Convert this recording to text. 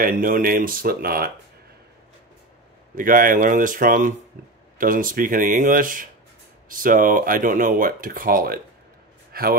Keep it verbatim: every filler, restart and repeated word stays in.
A no-name slip knot. The guy I learned this from doesn't speak any English, so I don't know what to call it. However,